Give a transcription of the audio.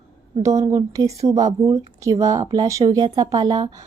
2 गुंठे सुबाभूळ किंवा आपला शेवग्याचा पाला.